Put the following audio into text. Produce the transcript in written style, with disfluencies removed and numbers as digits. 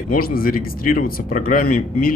Можно зарегистрироваться в программе.